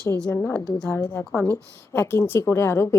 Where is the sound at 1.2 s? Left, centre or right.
Left.